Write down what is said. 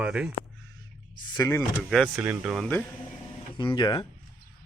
மாதிரி cylinder, case cylinder வந்து இங்கே.